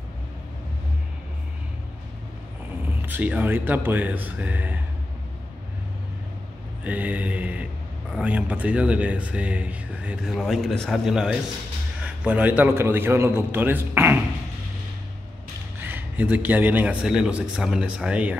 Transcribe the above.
Sí, ahorita pues a doña Patricia se la va a ingresar de una vez. Bueno, ahorita lo que nos dijeron los doctores es de que ya vienen a hacerle los exámenes a ella.